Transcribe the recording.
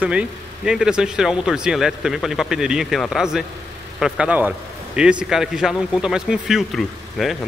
Também. E é interessante tirar o motorzinho elétrico também para limpar a peneirinha que tem lá atrás, né? Para ficar da hora. Esse cara aqui já não conta mais com filtro, né?